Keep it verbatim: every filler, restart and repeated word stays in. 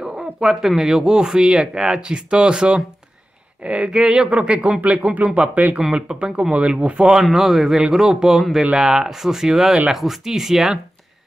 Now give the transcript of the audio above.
Un cuate medio goofy, acá chistoso, eh, que yo creo que cumple, cumple un papel como el papel como del bufón, ¿no? Desde el grupo, de la Sociedad de la Justicia.